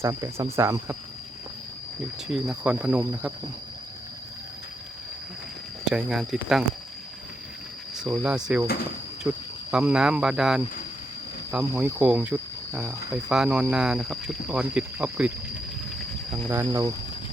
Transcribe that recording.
3833 ครับ อยู่ที่นครพนมนะครับผม ใจงานติดตั้ง โซลาร์เซลล์ชุดปั๊มน้ำบาดาล ปั๊มหอยโข่งชุดไฟฟ้านอนนานะครับ ชุด on grid off grid ทางร้านเรา